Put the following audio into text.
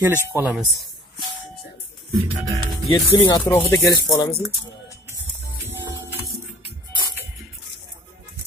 Kelishib qolamiz. 7000 atrofida kelishib qolamizmi?